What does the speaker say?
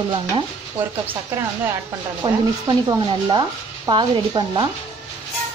சொல்லுவாங்க. 1 கப் சர்க்கரை நான் வந்து ஆட் பண்ணுறேன். கொஞ்சம் மிக்ஸ் பண்ணிக்கோங்க. நல்லா பாகு ரெடி பண்ணலாம்.